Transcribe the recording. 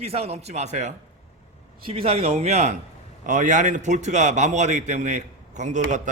이상은 넘지 마세요. 10 이상이 넘으면 이 안에 있는 볼트가 마모가 되기 때문에 강도를 갖다.